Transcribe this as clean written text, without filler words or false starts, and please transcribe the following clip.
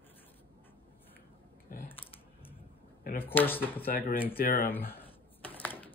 Okay. And of course, the Pythagorean theorem.